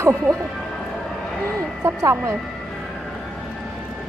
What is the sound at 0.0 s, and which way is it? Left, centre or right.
Speech, right.